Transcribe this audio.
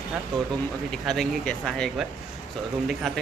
था, तो रूम अभी दिखा देंगे कैसा है एक बार। सो रूम दिखाते हैं।